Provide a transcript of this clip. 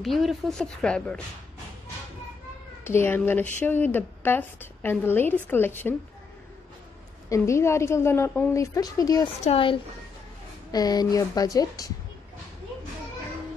Beautiful subscribers. Today I'm gonna show you the best and the latest collection. And these articles are not only fits with your style and your budget.